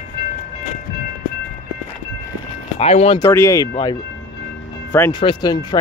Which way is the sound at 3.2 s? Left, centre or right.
Centre.